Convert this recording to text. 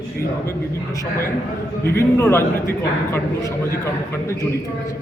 এইভাবে বিভিন্ন সময়ে বিভিন্ন রাজনৈতিক কর্মকাণ্ড, সামাজিক কর্মকাণ্ডে জড়িয়ে থেকেছে।